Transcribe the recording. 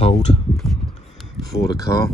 Hold for the car.